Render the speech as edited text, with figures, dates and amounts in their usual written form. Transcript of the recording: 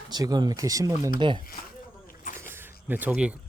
지금 이렇게 심었는데, 네, 저기.